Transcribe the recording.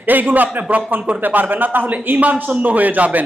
এইগুলো আপনি ভক্ষণ করতে পারবেন না, তাহলে ঈমান শূন্য হয়ে যাবেন।